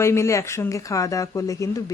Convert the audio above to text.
সবাই মিলে একসঙ্গে খাওয়া দাওয়া করলে কিন্তু।